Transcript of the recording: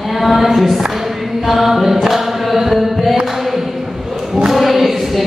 Now I'm just sitting on the dock of the bay, wasting.